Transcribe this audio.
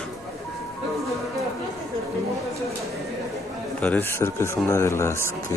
Parece ser que es una de las que